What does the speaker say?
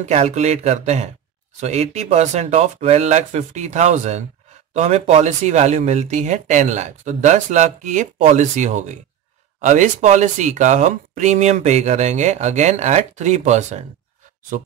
Calculate करते हैं, सो 80% of 12,50,000, तो हमें पॉलिसी वैल्यू मिलती है 10 लाख। तो 10 लाख की ये पॉलिसी हो गई। अब इस पॉलिसी का हम प्रीमियम पे करेंगे अगेन एट 3%। सो।